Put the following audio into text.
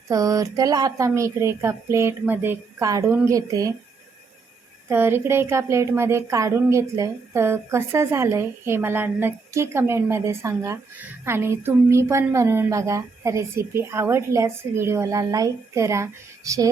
तर त्याला आता मी इकडे एका प्लेटमध्ये काढून घेते. तर इकडे एका प्लेटमध्ये काढून घेतलं आहे. तर कसं झालं आहे हे मला नक्की कमेंटमध्ये सांगा आणि तुम्ही पण बनवून बघा. रेसिपी आवडल्यास व्हिडिओला लाईक करा, शेअर.